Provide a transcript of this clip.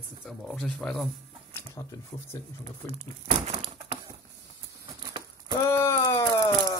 Jetzt aber auch nicht weiter. Ich habe den 15. schon gefunden. Ah.